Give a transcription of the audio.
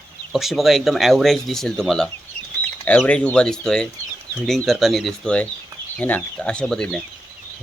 पक्षी बघा, एकदम ॲव्हरेज दिसेल तुम्हाला, ॲव्हरेज उभा दिसतोय, फिडिंग करताना दिसतोय, है ना? तर अशा पद्धतीने.